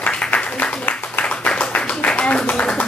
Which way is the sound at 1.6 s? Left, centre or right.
Left.